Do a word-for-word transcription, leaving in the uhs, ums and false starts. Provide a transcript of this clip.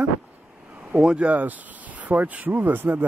Onde as fortes chuvas, né,